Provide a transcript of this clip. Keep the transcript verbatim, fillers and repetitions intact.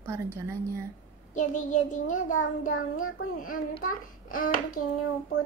Apa rencananya? Jadi jadinya daun-daunnya aku entar eh, bikin rumput.